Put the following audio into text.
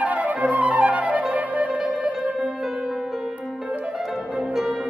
(no speech)